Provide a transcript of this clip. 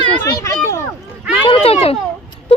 চলো চলো চলো।